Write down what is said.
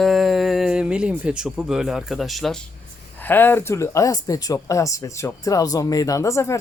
Melih'in Pet Shop'u böyle arkadaşlar. Her türlü Ayaz Pet Shop, Ayaz Pet Shop. Trabzon Meydan'da Zafer.